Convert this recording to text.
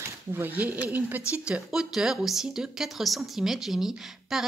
Vous voyez, et une petite hauteur aussi de 4 cm, j'ai mis.